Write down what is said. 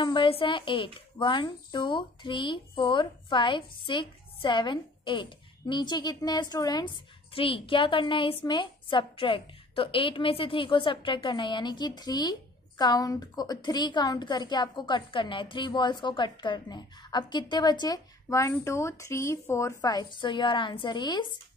Numbers हैं 8, 1 2 3 4 5 6 7 8। नीचे कितने हैं स्टूडेंट्स? 3। क्या करना है इसमें? सब्ट्रैक्ट। तो 8 में से 3 को सब्ट्रैक्ट करना है, यानी कि 3 काउंट करके आपको कट करना है, 3 बॉल्स को कट करना है। अब कितने बचे? 1 2 3 4 5। So your answer is